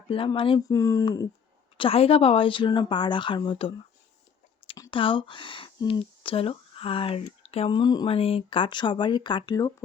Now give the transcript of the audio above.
মানে জায়গা পাওয়া যাচ্ছিলো না পা রাখার মতো। তাও চলো, আর কেমন মানে সবারই কাটলো।